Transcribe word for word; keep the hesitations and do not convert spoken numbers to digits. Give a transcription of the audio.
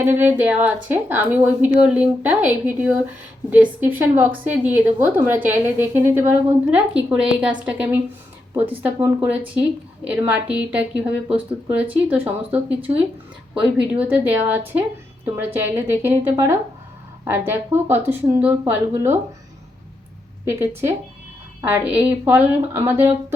চ্যানেলে দেওয়া আছে। আমি ওই ভিডিওর লিঙ্কটা এই ভিডিও ডেসক্রিপশান বক্সে দিয়ে দেবো, তোমরা চাইলে দেখে নিতে পারো বন্ধুরা, কি করে এই গাছটাকে আমি প্রতিস্থাপন করেছি, এর মাটিটা কিভাবে প্রস্তুত করেছি। তো সমস্ত কিছুই ওই ভিডিওতে দেওয়া আছে, তোমরা চাইলে দেখে নিতে পারো। আর দেখো কত সুন্দর ফলগুলো পেকেছে। আর এই ফল আমাদের।